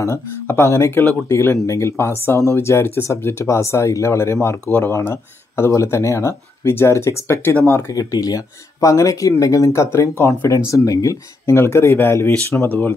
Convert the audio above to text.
അപ്പോൾ അങ്ങനെയൊക്കെയുള്ള കുട്ടികളുണ്ടെങ്കിൽ പാസ്സാവുമെന്ന് വിചാരിച്ച സബ്ജക്റ്റ് പാസ്സായില്ല, വളരെ മാർക്ക് കുറവാണ്, അതുപോലെ തന്നെയാണ് വിചാരിച്ച് എക്സ്പെക്ട് ചെയ്ത മാർക്ക് കിട്ടിയില്ല. അപ്പോൾ അങ്ങനെയൊക്കെ ഉണ്ടെങ്കിൽ നിങ്ങൾക്ക് അത്രയും കോൺഫിഡൻസ് ഉണ്ടെങ്കിൽ നിങ്ങൾക്ക് റീവാലുവേഷനും അതുപോലെ.